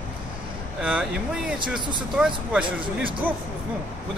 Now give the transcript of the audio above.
І ми через цю ситуацію побачили, що між двох, ну, будемо